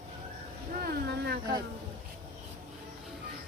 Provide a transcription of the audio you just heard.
No, mamá.